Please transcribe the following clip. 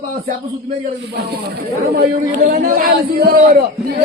செப்ப சுத்தி மாதிரி கிடக்குது பாவம். ஆமா, இவனுக்கு இதெல்லாம் வாயில சுத்தி வரும்.